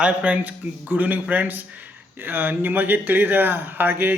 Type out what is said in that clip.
Hi friends, good evening friends. ನಿಮಗೆ ತಿಳಿದ ಹಾಗೆ.